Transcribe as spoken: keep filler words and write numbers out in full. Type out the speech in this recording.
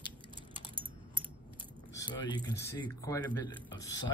So you can see quite a bit of size.